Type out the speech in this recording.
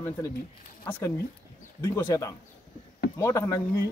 Xamante ne bi askan wi duñ ko seetaan, moo tax nag ñuy.